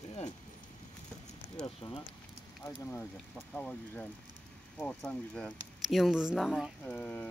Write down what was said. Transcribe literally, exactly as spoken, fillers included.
Yani biraz sonra aydınlanacak. Bak hava güzel, ortam güzel. Yıldızlar. Ama e,